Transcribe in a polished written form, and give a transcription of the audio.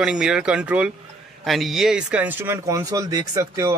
Mirror control and ये इसका instrument console देख सकते हो।